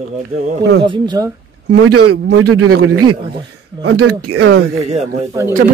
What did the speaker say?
Cold coffee पनि छ। Mojito, mojito दुईवटा गरिदिनु कि। अन्त।